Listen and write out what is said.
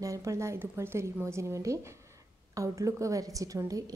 ഞാനിപ്പോൾ ഇതുപോലത്തെ ഒരു ഇമോജിന് വേണ്ടി ഔട്ട്ലുക്ക് വരച്ചിട്ടുണ്ട്.